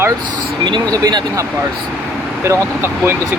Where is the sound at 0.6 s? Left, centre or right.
Right.